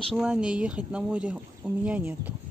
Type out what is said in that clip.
Желания ехать на море у меня нету.